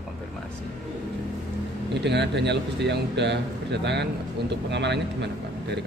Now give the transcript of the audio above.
Konfirmasi. Ini dengan adanya logistik yang udah berdatangan, untuk pengamanannya gimana Pak dari